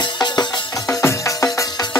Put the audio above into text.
(no speech)